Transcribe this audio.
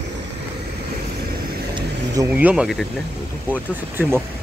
좀 위험하게 됐네. 뭐 어쩔 수 없지 뭐.